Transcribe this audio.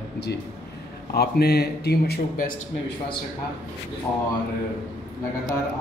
जी, आपने team Ashok best में विश्वास रखा और लगातार।